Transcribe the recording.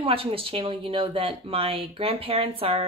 Watching this channel, you know that my grandparents are